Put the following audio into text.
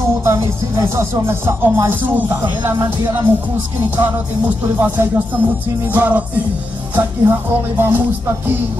Suuta, niin sille ei saa Suomessa omaisuutta. Elämän tiellä mun kuskini kadotin, musta tuli vaan se, josta mutsini varotti. Kaikkihan oli vaan musta kiinni.